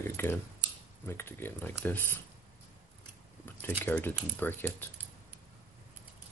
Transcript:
Again, make it again like this, but take care I didn't break it.